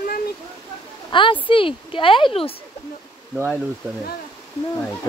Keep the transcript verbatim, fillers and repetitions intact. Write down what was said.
Ah, sí, que ahí hay luz. No, no hay luz también. No. Ay,